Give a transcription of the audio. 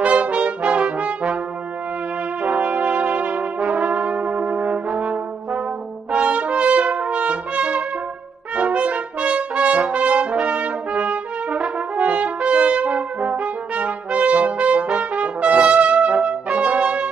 (no speech)